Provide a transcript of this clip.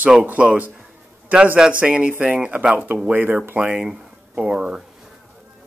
So close. Does that say anything about the way they're playing, or?